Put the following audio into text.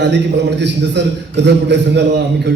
आले की मला म्हणजे, शिंदे सर, कधी कुठल्या संघाला आम्ही खेळतो.